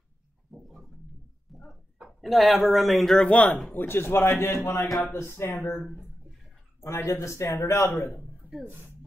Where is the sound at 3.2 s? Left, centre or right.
Left.